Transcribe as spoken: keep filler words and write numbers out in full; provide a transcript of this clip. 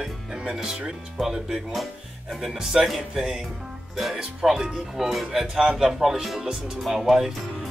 In ministry is probably a big one. And then the second thing that is probably equal is at times I probably should have listened to my wife.